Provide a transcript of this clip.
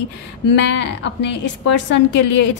मैं अपने इस पर्सन के लिए।